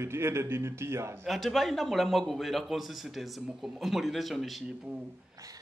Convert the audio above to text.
It ended in tears. Ate balina mulamwa gubeera consistency mu relationship.